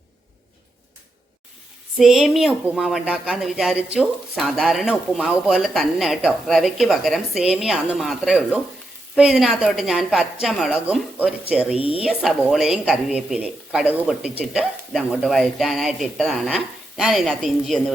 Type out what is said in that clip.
സേമിയ ഉപ്പുമാവ് ഉണ്ടാക്കാമെന്ന് വിചാരിച്ചു. സാധാരണ ഉപ്പുമാവ് പോലെ തന്നെ കേട്ടോ, റവയ്ക്ക് പകരം സേമിയ എന്ന് മാത്രമേ ഉള്ളൂ. അപ്പോൾ ഇതിനകത്തോട്ട് ഞാൻ പച്ചമുളകും ഒരു ചെറിയ സബോളയും കറിവേപ്പിലയും കടുക് പൊട്ടിച്ചിട്ട് ഇതങ്ങോട്ട് വഴറ്റാനായിട്ട് ഇട്ടതാണ്. ഞാനിതിനകത്ത് ഇഞ്ചിയൊന്നും